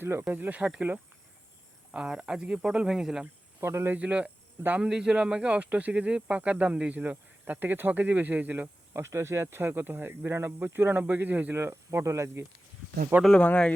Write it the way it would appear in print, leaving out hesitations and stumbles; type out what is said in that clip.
হয়েছিল 60 কিলো। আর আজকে পটল ভেঙেছিলাম, পটল হয়েছিল, দাম দিয়েছিল আমাকে 88 কেজি পাকার দাম দিয়েছিল, তার থেকে 6 কেজি বেশি হয়েছিল। 88 আর 6 কত হয়, 92, 94 কেজি হয়েছিল পটল আজকে। পটলও ভাঙা হয়ে।